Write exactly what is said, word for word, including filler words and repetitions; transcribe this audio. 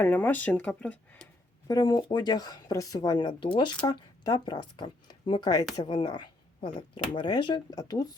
Машинка, беремо одяг, прасувальна дошка та праска. Вмикається вона в електромережу, а тут